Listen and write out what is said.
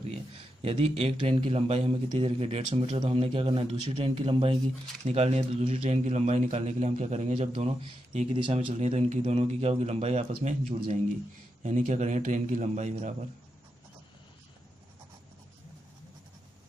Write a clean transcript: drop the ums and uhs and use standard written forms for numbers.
रही है। यदि एक ट्रेन की लंबाई हमें कितनी दे रखी है, 150 मीटर, तो हमने क्या करना है, दूसरी ट्रेन की लंबाई की निकालनी है। तो दूसरी ट्रेन की लंबाई निकालने के लिए हम क्या करेंगे, जब दोनों एक ही दिशा में चल रही है तो इनकी दोनों की क्या होगी, लंबाई आपस में जुड़ जाएंगी। यानी क्या करेंगे, ट्रेन की लंबाई बराबर।